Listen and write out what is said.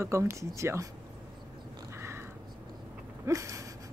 公鸡叫。